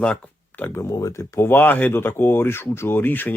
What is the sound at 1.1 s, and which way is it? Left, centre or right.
Speech, left.